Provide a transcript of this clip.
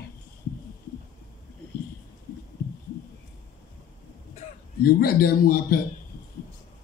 Mewura dan mu ara pɛ.